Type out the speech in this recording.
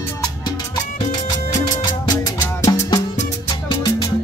(no speech)